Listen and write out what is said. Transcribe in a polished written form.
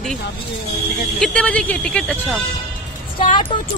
कितने बजे की है टिकट? अच्छा स्टार्ट हो।